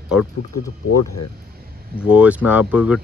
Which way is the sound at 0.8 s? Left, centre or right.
Left.